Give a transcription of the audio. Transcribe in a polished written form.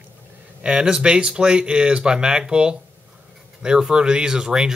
And this base plate is by Magpul. They refer to these as Ranger.